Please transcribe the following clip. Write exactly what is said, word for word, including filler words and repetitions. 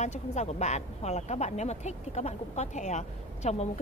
Cho không gian của bạn, hoặc là các bạn nếu mà thích thì các bạn cũng có thể trồng vào một cái.